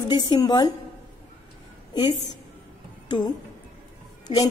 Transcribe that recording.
This symbol is 2. Length.